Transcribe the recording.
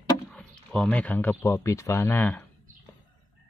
พอไม่ขังกระปอปิดฝาหน้า